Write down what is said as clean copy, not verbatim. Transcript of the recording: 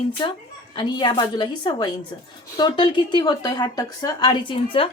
Inch आणि या बाजूलाही 1.25 inch. Total किती होतोय हा Tux? 2.5 inch.